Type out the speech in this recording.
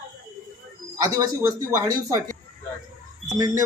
आदिवासी वस्ती वाढीसाठी मिळणे.